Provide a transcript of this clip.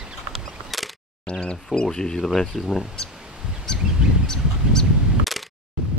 Four's usually the best, isn't it?